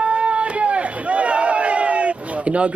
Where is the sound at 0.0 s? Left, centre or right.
Right.